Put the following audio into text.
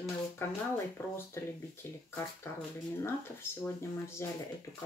Моего канала и просто любители карт Таро иллюминатов. Сегодня мы взяли эту